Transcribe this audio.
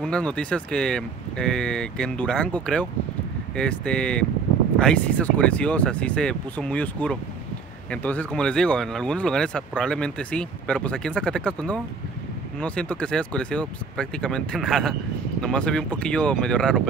Unas noticias que en Durango, creo, ahí sí se oscureció, o sea, sí se puso muy oscuro. Entonces, como les digo, en algunos lugares probablemente sí, pero pues aquí en Zacatecas, pues no siento que se haya oscurecido, pues, prácticamente nada. Nomás se vio un poquillo medio raro.